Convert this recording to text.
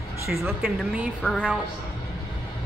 She's looking to me for help.